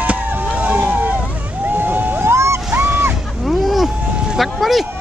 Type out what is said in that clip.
Takpani.